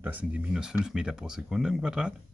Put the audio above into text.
Das sind die minus 5 Meter pro Sekunde im Quadrat.